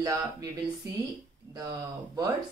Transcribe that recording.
We will see the words.